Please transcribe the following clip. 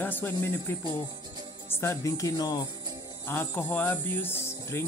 That's when many people start thinking of alcohol abuse, drinking.